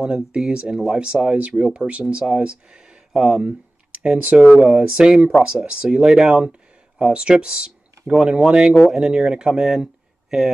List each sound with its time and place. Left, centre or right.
0.0 s speech: centre